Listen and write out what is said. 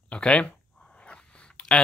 Okay?